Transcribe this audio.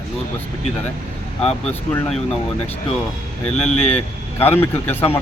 100 bus ಬಿಟ್ಟಿದ್ದಾರೆ. ಆ ಬಸ್ಗಳನ್ನ ಇವಾಗ ನಾವು ನೆಕ್ಸ್ಟು ಎಲ್ಲೆಲ್ಲಿ ಕಾರ್ಮಿಕರು ಕೆಲಸ.